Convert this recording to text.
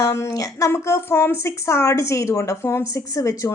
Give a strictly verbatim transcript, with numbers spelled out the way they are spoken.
നമുക്ക് form six add ചെയ്തുകൊണ്ട്, form six വെച്ചുകൊണ്ട്.